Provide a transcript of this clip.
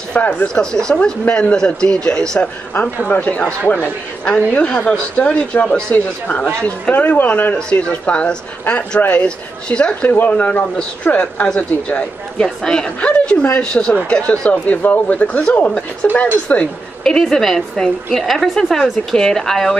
Fabulous, because it's always men that are DJs, so I'm promoting us women. And you have a sturdy job at Caesar's Palace. She's very well known at Caesar's Palace, at Drai's. She's actually well known on the Strip as a DJ. Yes, I am. How did you manage to sort of get yourself involved with it? Because it's a men's thing. It is a men's thing. You know, ever since I was a kid, I always